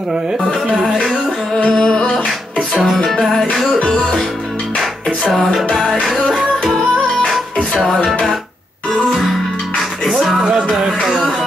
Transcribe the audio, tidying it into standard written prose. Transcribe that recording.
Это Philips. It's all about you. It's all about you. It's all about you. Вот родная колонка.